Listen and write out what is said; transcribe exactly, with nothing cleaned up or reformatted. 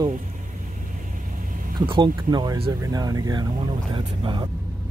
Little clunk noise every now and again. I wonder what that's about.